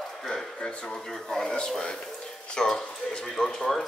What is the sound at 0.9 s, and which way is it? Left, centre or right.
Speech, centre.